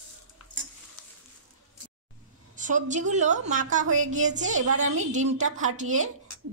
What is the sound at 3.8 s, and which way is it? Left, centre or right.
Speech, right.